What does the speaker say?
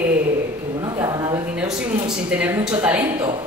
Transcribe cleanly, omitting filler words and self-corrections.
Bueno, que ha ganado el dinero sin tener mucho talento.